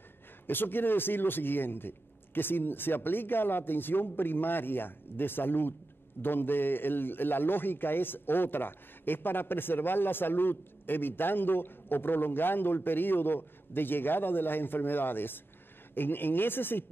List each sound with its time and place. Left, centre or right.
0.5 s a man's voice: left